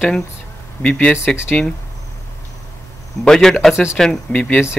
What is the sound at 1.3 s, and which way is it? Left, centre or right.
Speech, centre.